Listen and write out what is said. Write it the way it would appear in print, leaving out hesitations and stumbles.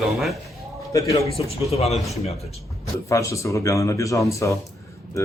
Te pierogi są przygotowane do Siemiatycz. Farsze są robione na bieżąco.